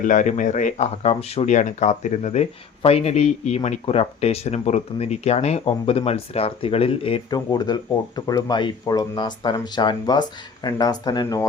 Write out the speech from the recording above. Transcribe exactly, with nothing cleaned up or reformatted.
എല്ലാവരും ഏറെ ആകാംക്ഷയോടെയാണ് കാത്തിരുന്നത്. ഫൈനലി ഈ മണിക്കൂർ അപ്ഡേഷനും പുറത്തുനിന്നിരിക്കുകയാണ്. ഒമ്പത് മത്സരാർത്ഥികളിൽ ഏറ്റവും കൂടുതൽ വോട്ടുകളുമായി ഇപ്പോൾ ഒന്നാം സ്ഥാനം ഷാൻവാസ്, രണ്ടാം സ്ഥാനം നോറ.